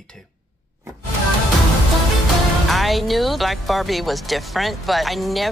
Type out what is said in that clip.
Too. I knew Black Barbie was different, but I never